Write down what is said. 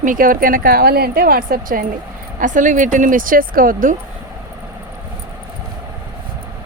మీకు ఎవరికైనా కావాలి అంటే వాట్సాప్ చేయండి. అసలు వీటిని మిస్ చేసుకోవద్దు.